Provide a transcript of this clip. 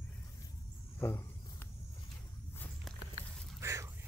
Boom.